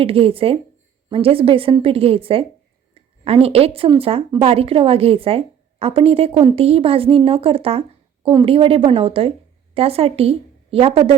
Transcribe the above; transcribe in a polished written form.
पीठ घ्यायचं आहे, म्हणजेच बेसन पीठ घ्यायचं आहे आणि 1 चमचा बारीक रवा घ्यायचा आहे. आपण इथे कोणतीही भाजणी न करता कोंबडी वडे बनवतोय, त्यासाठी या पद्धतीने.